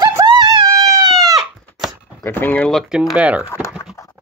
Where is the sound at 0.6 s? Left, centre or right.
Right.